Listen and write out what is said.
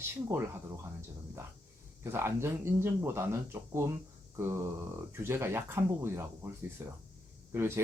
신고를 하도록 하는 제도입니다. 그래서 안전인증보다는 조금 그 규제가 약한 부분이라고 볼 수 있어요. 그리고